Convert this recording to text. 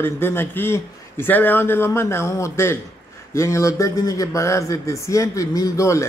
Cuarentena aquí. ¿Y sabe a dónde lo mandan? A un hotel. Y en el hotel tiene que pagar 700 y 1000 dólares.